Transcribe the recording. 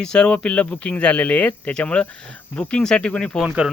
ही सर्व पिल्लं बुकिंग झालेले आहेत, त्याच्यामुळं बुकिंगसाठी कोणी फोन करू.